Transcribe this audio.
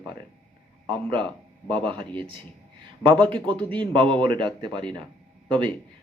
পারেন। আমরা বাবা হারিয়েছি। বাবাকে কতদিন বাবা বলে ডাকতে পারি না। তবে।